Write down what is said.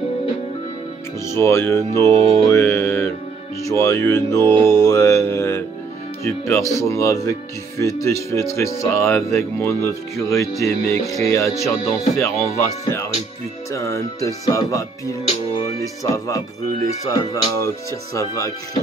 Joyeux Noël, joyeux Noël. J'ai personne avec qui fêter, je fêterai ça avec mon obscurité, mes créatures d'enfer. On va faire une putain de, ça va pilonner, ça va brûler, ça va oxyre, ça va crier.